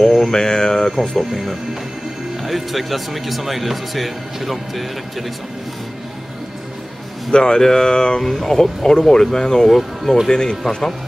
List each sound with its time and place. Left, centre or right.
0.2 s speech: centre
7.2 s speech: centre
8.2 s speech: centre
9.7 s speech: centre
10.2 s speech: centre